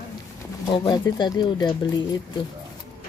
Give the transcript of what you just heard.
Oh, berarti tadi udah beli itu.